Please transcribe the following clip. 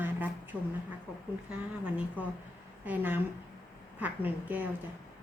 รับชมนะคะ ขอบคุณค่ะ วันนี้ก็ได้น้ำ ผักหนึ่งแก้วจ้ะ